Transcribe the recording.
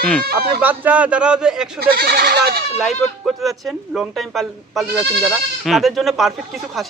আপনি বাচ্চা যারা যে 100-150 KG live করতে যাচ্ছেন, লং টাইম পালতে যাচ্ছেন যারা, তাদের জন্য পারফেক্ট কিছু খাসি।